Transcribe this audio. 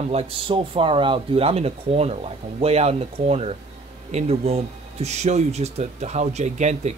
Like so far out, dude. I'm in the corner, like I'm way out in the corner in the room to show you just how gigantic.